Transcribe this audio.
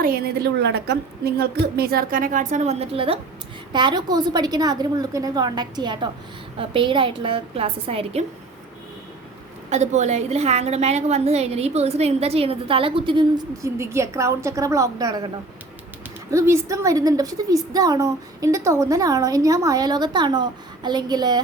പറയുന്നത് ഇതിലുള്ളടക്കം നിങ്ങൾക്ക് major arcana കാർഡ്സാണ് വന്നിട്ടുള്ളത്. ടാരോ കോഴ്സ് പഠിക്കാൻ ആഗ്രഹമുള്ളവർക്ക് എന്നെ കോൺടാക്ട് ചെയ്യാം കേട്ടോ. പെയ്ഡ് ആയിട്ടുള്ള ക്ലാസ്സസ് ആയിരിക്കും. അതുപോലെ ഇതിൽ ഹാങ്ഡ് മാനൊക്കെ വന്നു കഴിഞ്ഞാൽ ഈ പേഴ്സൺ എന്താ ചെയ്യുന്നത്? തല കുത്തി നിന്ന് ചിന്തിക്കുക. ക്രൗൺ ചക്ര ബ്ലോക്ക്ഡ് ആണ് കേട്ടോ. അത് വിസ്ഡം വരുന്നുണ്ട്. പക്ഷെ ഇത് വിസ്ഡമാണോ, എന്റെ തോന്നലാണോ, ഞാൻ മായാലോകത്താണോ, അല്ലെങ്കിൽ